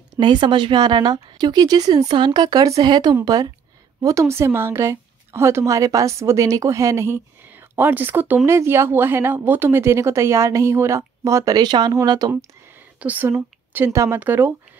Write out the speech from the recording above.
नहीं समझ में आ रहा ना? क्योंकि जिस इंसान का कर्ज है तुम पर वो तुमसे मांग रहा है और तुम्हारे पास वो देने को है नहीं, और जिसको तुमने दिया हुआ है ना वो तुम्हें देने को तैयार नहीं हो रहा। बहुत परेशान हो ना तुम। तो सुनो, चिंता मत करो।